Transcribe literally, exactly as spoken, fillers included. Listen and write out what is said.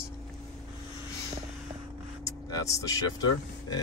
That's the shifter.